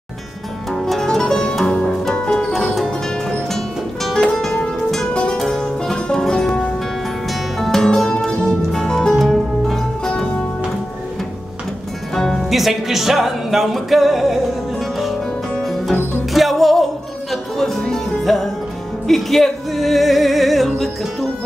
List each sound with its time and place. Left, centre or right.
0.7 s music: centre
12.1 s music: centre
12.4 s speech: centre
15.5 s music: centre